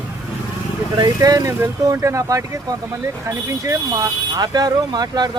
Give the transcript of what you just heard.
ఇక్కడైతే నేను వెళ్తూ ఉంటే నా పాటికి కొంతమంది కనిపించి ఆపారు, మాట్లాడదాం.